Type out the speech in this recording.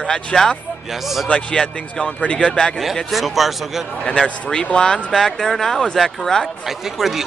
Head chef? Yes. Looked like she had things going pretty good back in the kitchen. So far, so good. And there's 3 blondes back there now, is that correct? I think we're the